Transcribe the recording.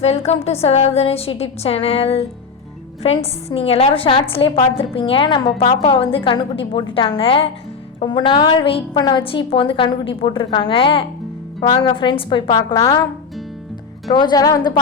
Welcome to Sadha Dhanush YouTube channel. Friends, நீங்கள் எல்லோரும் ஷார்ட்ஸ்லேயே பார்த்துருப்பீங்க, நம்ம பாப்பா வந்து கண்ணுக்குட்டி போட்டுட்டாங்க. ரொம்ப நாள் வெயிட் பண்ண வச்சு இப்போ வந்து கண்ணுக்குட்டி போட்டிருக்காங்க. வாங்க ஃப்ரெண்ட்ஸ், போய் பார்க்கலாம். ரோஜாலாம் வந்து.